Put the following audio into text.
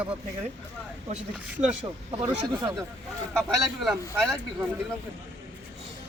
আপনাকে অবশ্যই দেখি। আসো বাবা, রশি গুছাও। পায়ে লাগবে গেলাম, পায়ে লাগবে গেলাম, দেখলাম।